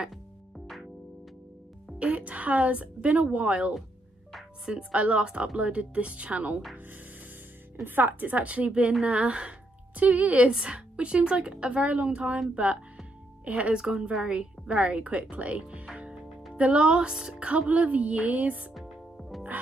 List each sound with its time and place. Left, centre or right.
2.0 s a woman's voice: right
4.9 s a woman's voice: right
7.7 s a woman's voice: right
13.5 s a woman's voice: right
17.1 s music: centre
17.4 s a woman's voice: right
18.8 s music: centre